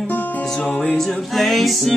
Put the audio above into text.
There's always a place.